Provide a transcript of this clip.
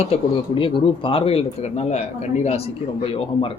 கொடுக்கக்கூடிய குரு பார்வையில் இருக்கிறதுனால கன்னிராசிக்கு ரொம்ப யோகமாக இருக்கும்.